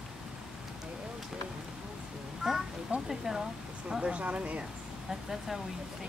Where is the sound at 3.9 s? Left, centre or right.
Right.